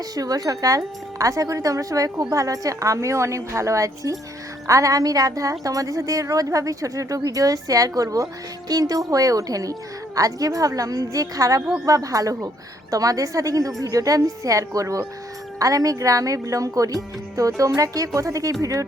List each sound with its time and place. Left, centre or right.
0.2 s a woman's voice: right